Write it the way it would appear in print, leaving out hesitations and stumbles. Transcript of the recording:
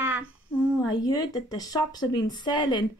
Oh, I heard that the shops have been selling.